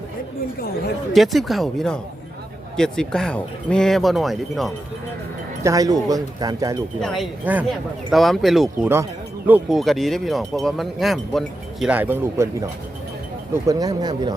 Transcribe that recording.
79 พี่น้อง 79แม่บ่น้อยเดิพี่น้อง จ่ายลูกเบิ่งการจ่ายลูกพี่น้องงามแต่ว่ามันเป็นลูกผู้เนาะลูกผู้ก็ดีเด้พี่น้องเพราะว่ามันงามบนขี้ลายเบิ่งลูกเพิ่นพี่น้อง ลูกเพิ่นงามงามพี่น้อง